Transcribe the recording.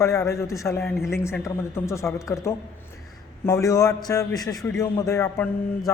Arya ज्योतिषालय and healing सेंटरमध्ये तुमचं स्वागत करतो. माऊली हो, आजच्या विशेष व्हिडिओमध्ये आपण.